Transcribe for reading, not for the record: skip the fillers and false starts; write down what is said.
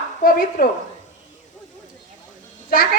পবিত্র। যাকে।